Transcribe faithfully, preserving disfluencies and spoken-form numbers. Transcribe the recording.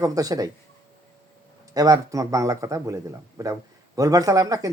তো সেটাই। এবার তোমাকে বাংলা কথা বলে দিলাম, এটা বলবার চালাম না কিন্তু।